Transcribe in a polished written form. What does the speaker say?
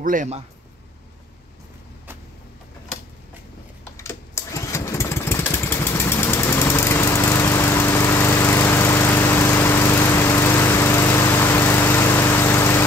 Problema.